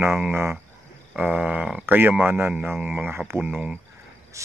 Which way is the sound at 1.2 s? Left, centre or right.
Right.